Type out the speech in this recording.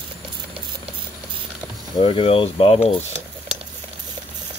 Look at those bubbles.